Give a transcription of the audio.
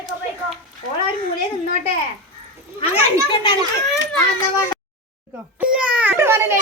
ഓളൊരു മൂലയെ നിന്നോട്ടെ. അങ്ങനെ ഇരിക്കണ്ട എനിക്ക്. ആ, എന്നാ വേണ്ട.